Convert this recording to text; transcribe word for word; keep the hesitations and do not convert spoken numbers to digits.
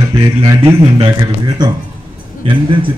പേരിൽ അടിയൊന്നും ഉണ്ടാക്കരുത് കേട്ടോ. എന്റെ.